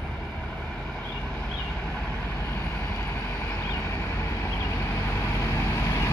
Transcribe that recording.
(no speech)